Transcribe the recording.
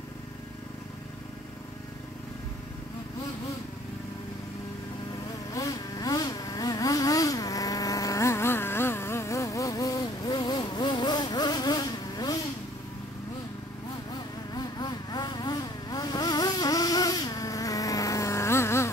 (no speech)